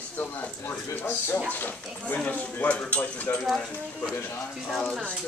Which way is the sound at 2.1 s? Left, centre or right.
Left.